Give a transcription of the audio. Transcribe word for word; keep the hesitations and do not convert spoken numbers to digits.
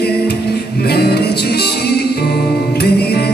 말해주시오. 매일.